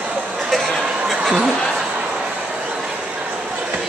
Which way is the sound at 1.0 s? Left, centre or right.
Centre.